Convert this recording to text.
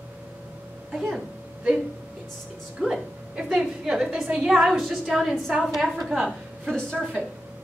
Again, it's good. If they say, yeah, I was just down in South Africa for the surfing.